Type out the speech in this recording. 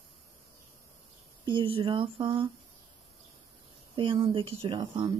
Bir zürafa ve yanındaki zürafanın.